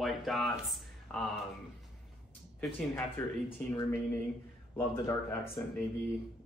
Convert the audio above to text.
White dots, 15.5 through 18 remaining. Love the dark accent navy.